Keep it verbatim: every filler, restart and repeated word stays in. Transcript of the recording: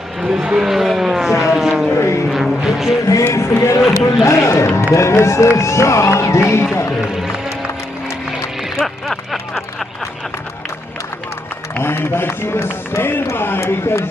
Put your hands together for none other than Mister Sean D. Tucker. I invite you to stand by because